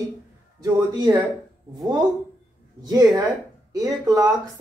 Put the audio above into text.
जो होती है वो ये है 1,00,000।